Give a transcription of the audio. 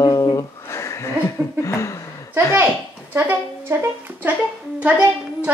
Chode, chode, chode, chode, chode.